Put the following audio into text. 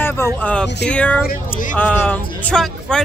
Have a beer truck right.